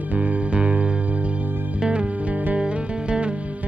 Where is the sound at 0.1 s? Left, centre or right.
Right.